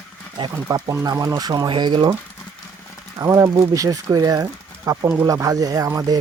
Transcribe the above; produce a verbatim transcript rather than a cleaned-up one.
এখন পাপন নামানোর সময় হয়ে গেল। আমার আব্বু বিশেষ করে পাপনগুলা ভাজে আমাদের।